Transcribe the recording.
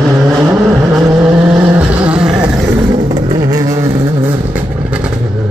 (no speech)